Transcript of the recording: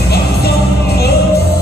Ngắm giấc mơ.